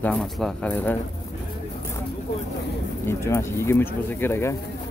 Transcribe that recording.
Damaslar qaranglar. Menimcha mana shu 23 bo'lsa kerak, a.